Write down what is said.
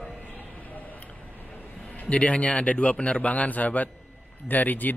Jadi hanya ada dua penerbangan sahabat, dari